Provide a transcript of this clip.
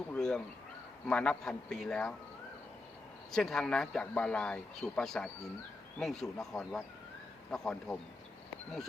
รุ่งเรือง มานับพันปีแล้ว เส้นทางน้ำจากบาลายสู่ปราสาทหิน มุ่งสู่นครวัด นครธม มุ่ง